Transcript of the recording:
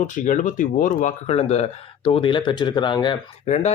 271 வாக்குகள் அந்த தொகுதியில பெற்றிருக்கிறாங்க.